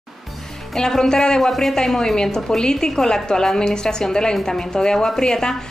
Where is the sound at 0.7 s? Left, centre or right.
Centre.